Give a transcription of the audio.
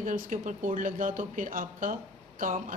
अगर उसके ऊपर कोड लगा तो फिर आपका काम।